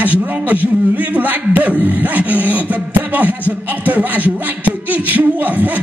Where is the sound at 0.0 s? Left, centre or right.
Right.